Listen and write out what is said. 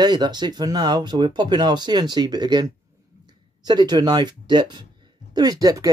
Okay, that's it for now. So we're popping our CNC bit again. Set it to a knife depth. There is depth.